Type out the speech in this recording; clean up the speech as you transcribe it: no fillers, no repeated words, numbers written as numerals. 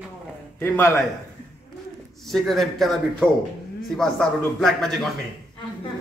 Himalaya. Secret name cannot be told. Siva start to do black magic on me.